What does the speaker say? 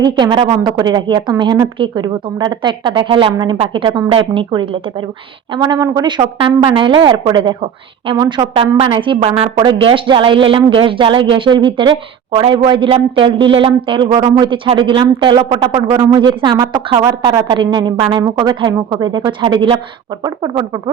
Camera বন্ধ করে রাখি, এত মেহনত কে করবো? তোমরা তো একটা দেখাইলাম না, বাকিটা তোমরা এমনি করে নিতে পারবো। এমন এমন করে সবটা আমি বানাইলে, এরপরে দেখো এমন সবটা আমি বানাইছি। বানার পরে গ্যাস জ্বালাই নিলাম, গ্যাস জ্বালাই গ্যাসের ভিতরে কড়াই বয় দিলাম, তেল দিয়ে নিলাম, তেল গরম হইতে ছাড়ে দিলাম, তেলও পটাপট গরম হয়ে যেতেছে। আমার তো খাবার তাড়াতাড়ি নানি, বানাইমু কবে খাইমু কবে। দেখো ছাড়ে দিলাম, পটপট পটপট পটপট।